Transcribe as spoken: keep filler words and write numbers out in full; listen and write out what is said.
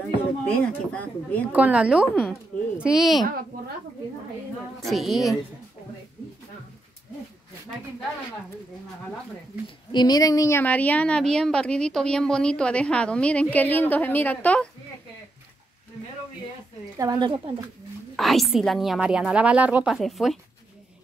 Pena que estaba sufriendo. Con la luz. Sí. Sí. Sí. Y miren, niña Mariana, bien barridito, bien bonito ha dejado. Miren qué lindo se mira todo. Lavando ropa. Ay, sí, la niña Mariana lava la ropa, se fue.